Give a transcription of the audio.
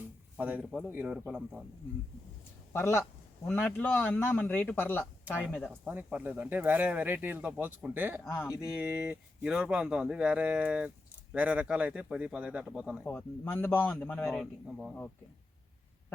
15 రూపాయలు, 20 రూపాయలు అమ్ముతా ఉంది. పర్లా, ఉన్నట్లో అన్నా మన రేటు పర్లా కాయ మీద. ప్రస్తుతానికి పర్లేదు. అంటే వేరే వెరైటీలతో పోల్చుకుంటే ఇది 20 రూపాయలు అమ్ముతా ఉంది. వేరే వేరే రకాలు అయితే 10, 15 అట్లా పోతున్నాయి. పోతుంది. మనది బాగుంది, మన వెరైటీ. బాగుంది. ఓకే.